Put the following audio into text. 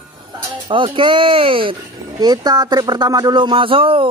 Oke, kita trip pertama dulu masuk.